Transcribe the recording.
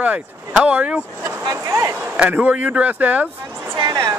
Right. How are you? I'm good. And who are you dressed as? I'm Zatanna.